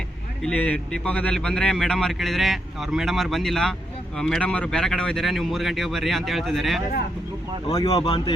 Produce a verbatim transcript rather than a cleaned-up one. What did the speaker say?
ಇಲ್ಲಿ ಡಿಪೋದಲ್ಲಿ ಬಂದರೆ ಮೇಡಮ್ ಅವ್ರು ಕೇಳಿದರೆ ಅವ್ರು ಮೇಡಮ್ ಅವ್ರು ಬಂದಿಲ್ಲ, ಮೇಡಮ್ ಅವರು ಬೇರೆ ಕಡೆ ಹೋಗಿದ್ದಾರೆ, ನೀವು ಮೂರು ಗಂಟೆಗೆ ಬರ್ರಿ ಅಂತ ಹೇಳ್ತಿದ್ದಾರೆ. ಅವಾಗ ಇವಾಗ ಬಾ ಅಂತ.